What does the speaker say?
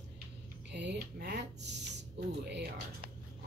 Okay, mats. Ooh, AR.